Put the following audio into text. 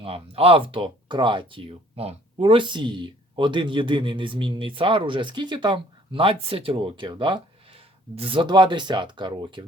Автократію. У Росії один єдиний незмінний цар уже скільки там? 15 років, да? За два десятка років.